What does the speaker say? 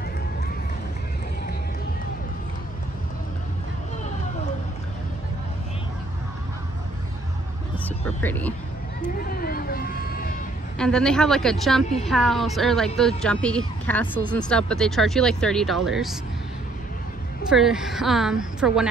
Super pretty. And then they have like a jumpy house or like those jumpy castles and stuff, but they charge you like $30 for 1